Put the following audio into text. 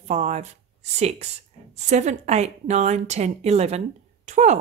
5, 6, 7, 8, 9, 10, 11, 12.